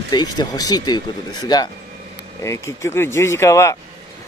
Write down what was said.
生きてほしいということですが、結局十字架は